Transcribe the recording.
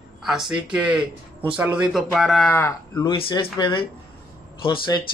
Así que un saludito para Luis Céspedes, José.